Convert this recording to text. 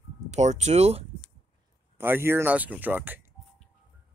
Part 2. I hear an ice cream truck.